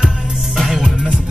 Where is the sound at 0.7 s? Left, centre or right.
Centre.